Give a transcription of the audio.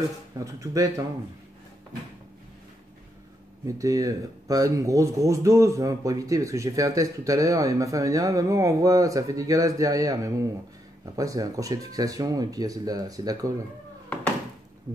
Un truc tout bête, hein. Mettez pas une grosse grosse dose, hein, pour éviter, parce que j'ai fait un test tout à l'heure et ma femme m'a dit: ah maman, on voit, ça fait dégueulasse derrière, mais bon, après c'est un crochet de fixation et puis c'est de la colle.